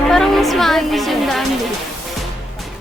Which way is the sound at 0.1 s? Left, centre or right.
Centre.